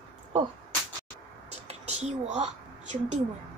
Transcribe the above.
哦，竟敢踢我，兄弟们！